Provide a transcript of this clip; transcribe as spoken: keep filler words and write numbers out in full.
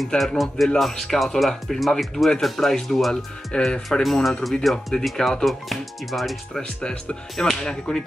All'interno della scatola per il Mavic due Enterprise Dual. Eh, faremo un altro video dedicato ai vari stress test e magari anche con i